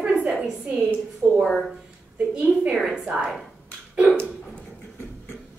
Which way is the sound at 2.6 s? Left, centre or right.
Centre.